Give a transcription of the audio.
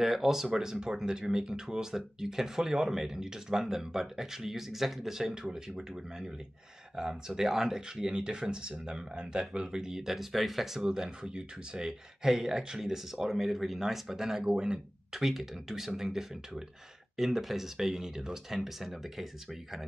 Also, what is important that you're making tools that you can fully automate and you just run them, but actually use exactly the same tool if you would do it manually. So there aren't actually any differences in them, and that is very flexible then for you to say, hey, actually this is automated really nice, but then I go in and tweak it and do something different to it in the places where you need it, those 10% of the cases where you kind of